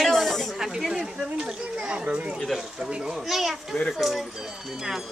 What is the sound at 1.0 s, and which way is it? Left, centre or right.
Speech, right.